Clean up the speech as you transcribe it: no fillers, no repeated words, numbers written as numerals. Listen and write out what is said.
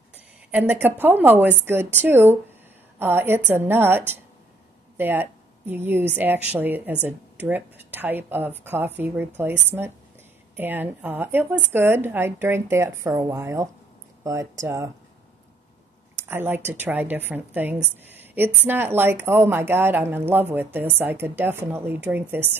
And the Capomo is good too. It's a nut that you use actually as a drip type of coffee replacement. And it was good. I drank that for a while, but I like to try different things. It's not like, oh my God, I'm in love with this. I could definitely drink this.